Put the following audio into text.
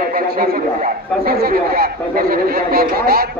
600 रुपया, 600 रुपया, 600 रुपया, एक बार, दो बार।